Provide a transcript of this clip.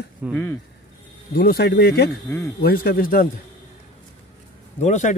दोनों साइड में एक एक, वही उसका विषदंत है दोनों साइड।